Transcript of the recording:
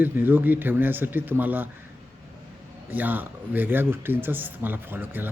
निरोगी ठेवण्यासाठी तुम्हाला या वेगळ्या गोष्टींचाच तुम्हाला फॉलो केला.